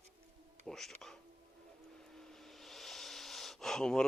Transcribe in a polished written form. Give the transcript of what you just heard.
Boşluk. Umarım.